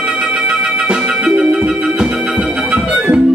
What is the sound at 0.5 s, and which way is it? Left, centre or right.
Music, right.